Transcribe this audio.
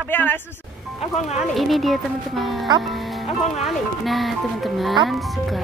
Ini dia teman-teman. Nah teman-teman, sekarang.